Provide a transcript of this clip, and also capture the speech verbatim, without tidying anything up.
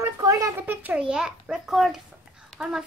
Record at the picture yet. Record on my.